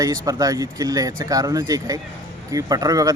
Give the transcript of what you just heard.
ही स्पर्धा आयोजित केलेली आहे. याचं कारणच एक आहे की पठार विभागात.